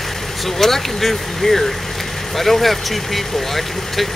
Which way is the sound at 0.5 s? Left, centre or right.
Centre.